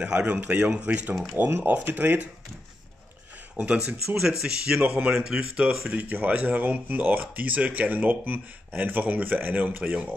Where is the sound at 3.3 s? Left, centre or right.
Right.